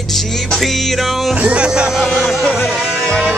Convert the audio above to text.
She peed on.